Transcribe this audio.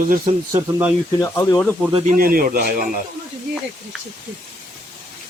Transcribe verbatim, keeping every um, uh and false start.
Sırtın, sırtından yükünü alıyordu. Burada dinleniyordu hayvanlar. Onu niye elektrik çekti?